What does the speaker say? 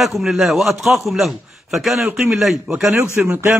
لله وأتقاكم له، فكان يقيم الليل وكان يكثر من قيام.